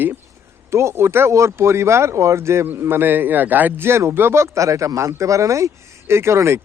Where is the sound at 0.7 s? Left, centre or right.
Right.